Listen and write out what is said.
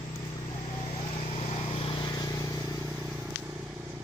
(no speech)